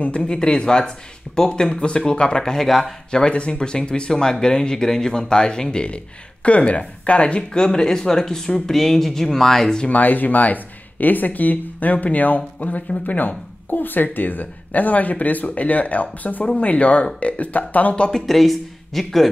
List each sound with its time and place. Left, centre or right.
0.0 s speech: left; by 2.9 s centre
3.1 s speech: left
6.4 s speech: left; by 9.8 s centre
9.8 s speech: left
13.7 s speech: left
18.2 s speech: centre